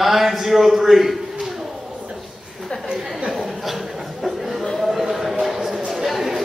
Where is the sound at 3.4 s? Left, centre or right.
Centre.